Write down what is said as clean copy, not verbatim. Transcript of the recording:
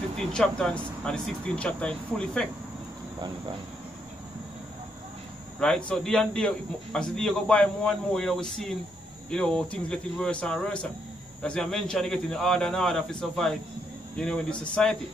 15th chapter and the 16th chapter in full effect. Right? So day and day, as the day go by more and more, you know, we're seeing, you know, things getting worse and worse. As I mentioned, it's getting harder and harder to survive, you know, in this society.